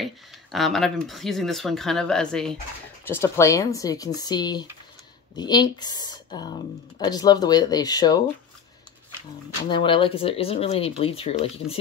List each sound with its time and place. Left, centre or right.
0.0 s speech: centre
9.7 s speech: centre